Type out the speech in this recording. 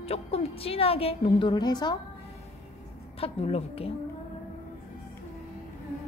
조금 진하게 농도를 해서 탁 눌러볼게요.